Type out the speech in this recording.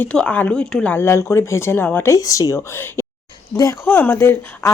যেহেতু আলু একটু লাল লাল করে ভেজে নেওয়াটাই শ্রেয়। দেখো আমাদের।